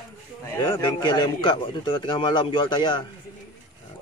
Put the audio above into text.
Ya, bengkel yang buka waktu tengah-tengah malam jual tayar.